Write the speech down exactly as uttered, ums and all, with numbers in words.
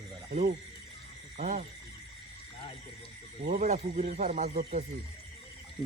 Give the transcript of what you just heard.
Hello, হ্যাঁ, ও বেড়া পুকুরের পার মাছ ধরতেছি।